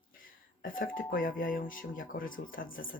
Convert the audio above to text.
Efekty pojawiają się jako rezultat zasadniczych.